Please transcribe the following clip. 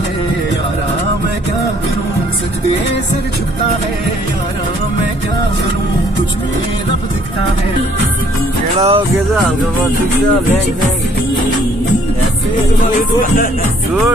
यारा मैं क्या करूं, सजदे सर झुकता है, यारा मैं क्या करूं, तुझ में रब दिखता है। केटा हो के छ, हल्का ठिक छ, ल्याङ ल्याङ। गुड।